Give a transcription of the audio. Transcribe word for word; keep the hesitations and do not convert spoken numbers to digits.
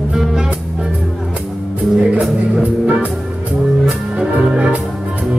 Here it comes, here it comes.